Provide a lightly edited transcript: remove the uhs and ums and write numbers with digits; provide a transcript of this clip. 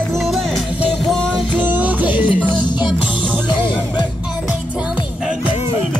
Say 1, 2, 3. And they tell me. And they tell me.